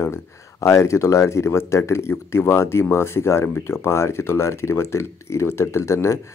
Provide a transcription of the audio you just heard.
1928 യുക്തിവാദി മാസിക ആരംഭിച്ചു. അപ്പോൾ 1928 തന്നെ.